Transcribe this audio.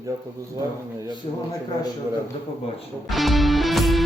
Дякую за звернення. Я Всього думаю, що ми розберемо. найкращого, до побачення.